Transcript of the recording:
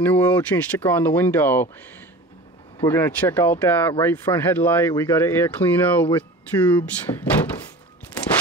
New oil change sticker on the window. We're gonna check out that right front headlight. We got an air cleaner with tubes.